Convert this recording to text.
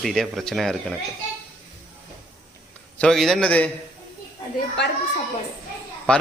இதே பிரச்சனையாக இருக்குது எனக்கு. ஸோ இது என்னது? அது பருப்பு சாப்பாடு.